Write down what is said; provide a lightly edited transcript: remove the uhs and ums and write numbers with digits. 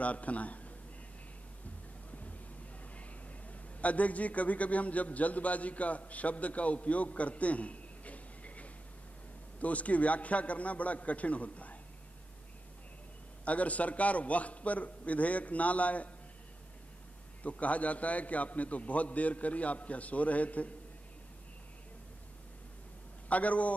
प्रार्थना है। अध्यक्ष जी, कभी कभी हम जब जल्दबाजी का शब्द का उपयोग करते हैं तो उसकी व्याख्या करना बड़ा कठिन होता है। अगर सरकार वक्त पर विधेयक ना लाए तो कहा जाता है कि आपने तो बहुत देर करी, आप क्या सो रहे थे। अगर वो